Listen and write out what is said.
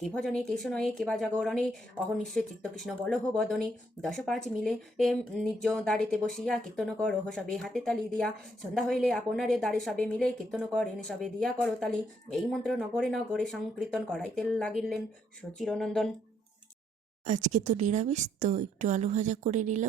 কে ভজনে কে শোনয়ে কে বা জাগরণে, অহর্নিশে চিত্ত কৃষ্ণ বলহ বদনে। 10 5 মিলে নিজ দ্বারেতে বসিয়া কীর্তন করহ সবে হাতে তালি দিয়া। সন্ধ্যা হইলে আপনারে দ্বারে সবে মিলে কীর্তন করেন সবে দিয়া করতালি। এই মন্ত্র নগরে নগরে সংকীর্তন করাইতে লাগিলেন শচীরনন্দন। আজকে তো নিরামিষ, তো একটু আলু ভাজা করে নিলাম।